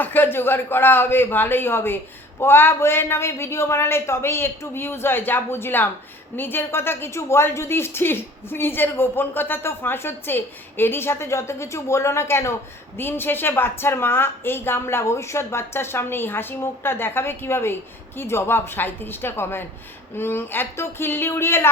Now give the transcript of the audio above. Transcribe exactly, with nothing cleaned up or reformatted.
টাকা জোগাড় করা হবে, ভালোই হবে। পোয়া বইয়ের নামে ভিডিও বানালে তবেই একটু ভিউজ হয়, যা বুঝলাম। নিজের কথা কিছু বল যুধিষ্ঠির, নিজের গোপন কথা তো ফাঁস হচ্ছে। এরই সাথে যত কিছু বলো না কেন, দিন শেষে বাচ্চার মা এই গামলা ভবিষ্যৎ বাচ্চার সামনে এই হাসি মুখটা দেখাবে কিভাবে? কি জবাব! সাঁইত্রিশটা কমেন্ট। এত খিল্লি উড়িয়ে।